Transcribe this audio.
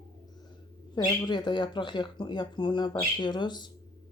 Ve buraya da yaprak yapımına başlıyoruz.